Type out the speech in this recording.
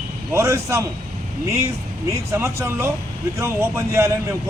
గౌరవిస్తాము. మీ సమక్షంలో విగ్రహం ఓపెన్ చేయాలని మేము.